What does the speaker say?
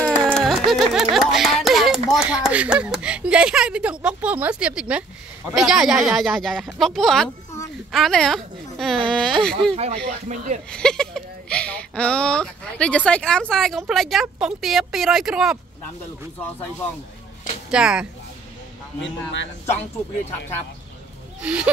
ឡមែនដាក់បោះឆៅ និយាយឲ្យវាចង់បុកពោះមើលស្ទាបតិចមើលយ៉ាយ៉ាយ៉ាយ៉ាយ៉ាបុកពោះអត់អត់ទេហ៎ ហើយមកចាក់ថ្មិញទៀត អូរាជសីក្តាមសាយកុំភ្លេចណាពងទា200គ្រាប់ ដាំទៅលោកគ្រូសសីផង ចា មានប្រហែលចង់ជួបគ្នាឆាប់ឆាប់។